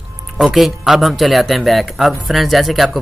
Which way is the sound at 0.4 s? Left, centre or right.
Centre.